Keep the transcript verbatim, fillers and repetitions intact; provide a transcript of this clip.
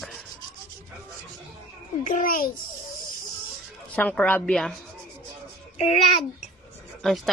Gray. Sang crab ya? Red. Ang.